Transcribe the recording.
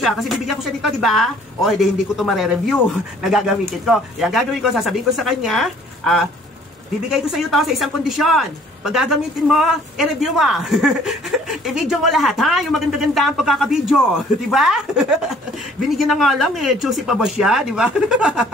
Siya kasi bibigyan ko siya dito, di ba? O hindi ko to mare-review na gagamitin ko. Yan gagawin ko, sasabihin ko sa kanya, bibigay ko sa iyo to sa isang kondisyon. Pag gagamitin mo, i-review mo. I-video mo lahat, ha? Yung maganda-ganda ang pagkakabidyo, di ba? Binigyan na nga lang eh. Juicy pa ba siya, di ba?